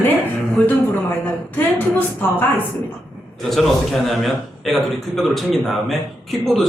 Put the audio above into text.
골든브룸 아리나 요트, 튜브스타워가 있습니다. 그래서 저는 어떻게 하냐면 애가 둘이 퀵보드를 챙긴 다음에 퀵보드.